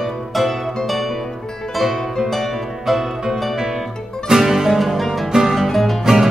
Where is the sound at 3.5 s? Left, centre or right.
Centre.